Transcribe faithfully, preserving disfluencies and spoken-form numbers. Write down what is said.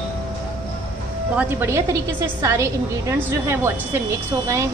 बहुत ही बढ़िया तरीके से सारे इंग्रेडिएंट्स जो हैं वो अच्छे से मिक्स हो गए हैं।